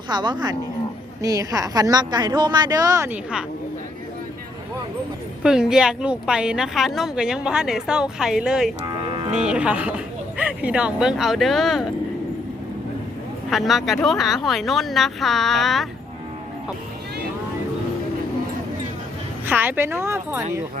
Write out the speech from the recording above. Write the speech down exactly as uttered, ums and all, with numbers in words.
ค่ะว่างหันนี่นี่ค่ะขันมักก็ให้โทรมาเด้อนี่ค่ะ พึ่งแยกลูกไปนะคะนมก็ยังบ่ทันได้เศร้าไข่เลย นี่ค่ะ พี่น้องเบิ่งเอาเด้อ หันมากะโทรหาหอยนนท์นะคะ ขายไปเนาะพ่อนี่ ยังอยู่ครับ.